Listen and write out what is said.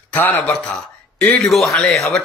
Taana bartaa ii dhigo. Waxaan leeyahay Habar.